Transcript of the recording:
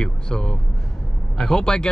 So I hope I get